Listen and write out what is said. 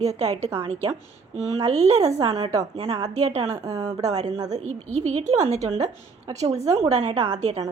ഒക്കെ ആയിട്ട് കാണിക്കാം. നല്ല രസമാണ് കേട്ടോ. ഞാൻ ആദ്യമായിട്ടാണ് ഇവിടെ വരുന്നത്. ഈ വീട്ടിൽ വന്നിട്ടുണ്ട്, പക്ഷേ ഉത്സവം കൂടാനായിട്ട് ആദ്യമായിട്ടാണ്.